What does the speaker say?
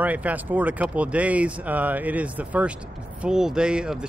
All right, fast forward a couple of days. It is the first full day of the